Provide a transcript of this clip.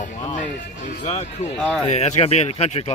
Wow. Amazing. Is that cool? All right. Yeah, that's going to be in the country club.